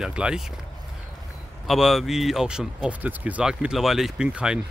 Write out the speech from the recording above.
Ja gleich. Aber wie auch schon oft jetzt gesagt, mittlerweile, ich bin kein